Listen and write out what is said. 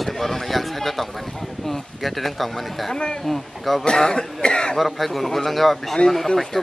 Borokno yang side o tongmani. Gathering tongmani ta. Hwnkhe obono borok phai gundugul wngwi o bisingo haphaikha.